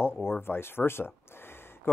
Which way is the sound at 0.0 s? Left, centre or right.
Left.